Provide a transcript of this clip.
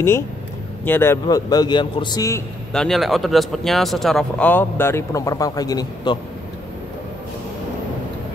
Ini ada bagian kursi dan ini layout dashboardnya secara overall dari penumpang depan kayak gini tuh.